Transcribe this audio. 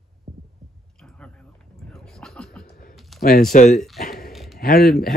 I don't know what else. And so how